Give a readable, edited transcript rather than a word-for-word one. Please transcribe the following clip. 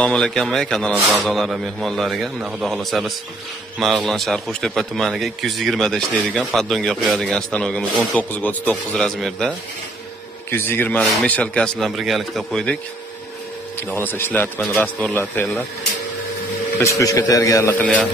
Assalomu alaykum, kanalimiz a'zolari, mehmonlariga. Mana, xudo xohlasa, biz Marg'ilon shahri Qo'shtepa tumaniga 220 da ishlaydigan poddonga quyadigan stanogimiz 19 ga 39 razmerda 220 lik мешалка si bilan birgalikda qo'ydik. Xudo xohlasa, ishlar mana раствор lar tayyorlab, g'isht quyishga tayyorgarlik qilyapmiz.